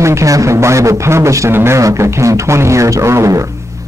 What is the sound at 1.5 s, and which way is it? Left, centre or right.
Speech, right.